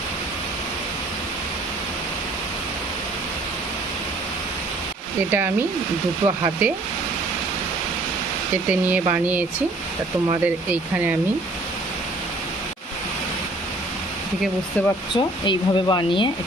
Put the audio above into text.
এটা আমি দুটো হাতে এতে নিয়ে বানিয়েছি। তা তোমাদের এইখানে আমি থেকে বুঝতে পারছো, এইভাবে বানিয়ে।